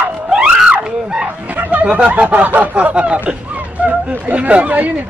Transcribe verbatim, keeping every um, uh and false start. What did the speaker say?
Ayun na yun, ayun eh.